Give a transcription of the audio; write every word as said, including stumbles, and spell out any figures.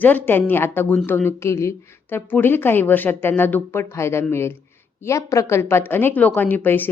जर त्यांनी आता गुंतवणूक केली तर पुढील काही वर्षात त्यांना दुप्पट फायदा मिळेल. या प्रकल्पात अनेक लोकांनी पैसे.